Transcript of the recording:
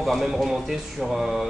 On va même remonter sur